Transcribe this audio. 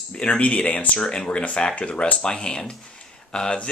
Intermediate answer, and we're going to factor the rest by hand.